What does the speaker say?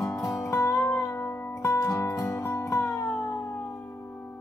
(no speech)